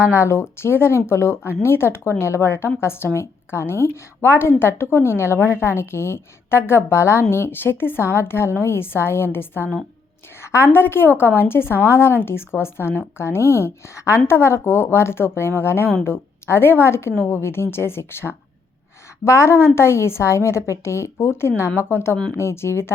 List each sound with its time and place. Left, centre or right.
0.0 s a woman's voice: left